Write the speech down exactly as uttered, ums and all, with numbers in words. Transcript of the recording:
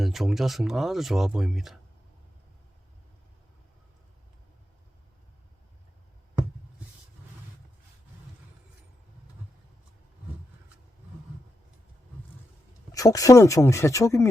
종자성 아주 좋아 보입니다. 촉수는 총 세 촉입니다.